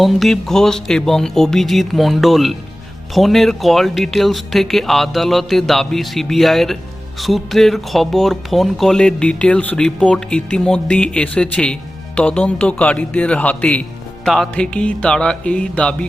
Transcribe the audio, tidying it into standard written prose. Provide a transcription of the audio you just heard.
সন্দীপ ঘোষ এবং অভিজিৎ মণ্ডল। ফোনের call details থেকে আদালতে দাবি সিবিআইয়ের। সূত্রের খবর, ফোন কলের ডিটেলস রিপোর্ট ইতিমধ্যেই এসেছে তদন্তকারীদের হাতে, তা থেকেই তারা এই দাবি।